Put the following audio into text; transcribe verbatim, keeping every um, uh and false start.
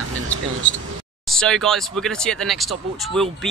Happening, let's be honest. So guys, we're gonna see you at the next stop, which will be.